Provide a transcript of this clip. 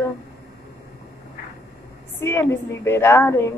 Se eles liberarem,